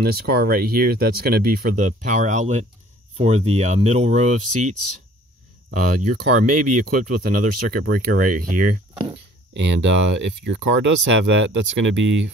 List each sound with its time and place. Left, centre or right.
0.0 s speech: right
8.9 s speech: centre
9.5 s speech: right